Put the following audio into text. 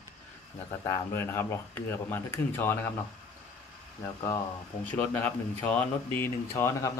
แล้วก็ตามด้วยนะครับเนาะเกลือประมาณสักครึ่งช้อนนะครับเนาะ แล้วก็ผงชูรสนะครับ1ช้อนรสดี1ช้อนนะครับ